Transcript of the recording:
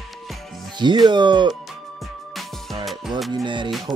Yeah. All right, love you, Natty. Hope